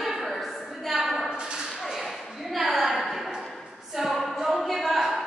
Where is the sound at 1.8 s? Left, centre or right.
Centre.